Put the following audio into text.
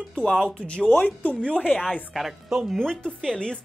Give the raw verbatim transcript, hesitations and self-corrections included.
Alto de oito mil reais, cara. Tô muito feliz.